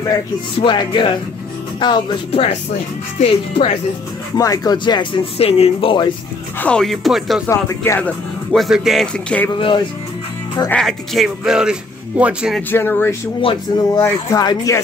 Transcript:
American swagger, Elvis Presley, stage presence, Michael Jackson singing voice. Oh, you put those all together with her dancing capabilities, her acting capabilities, once in a generation, once in a lifetime. Yes.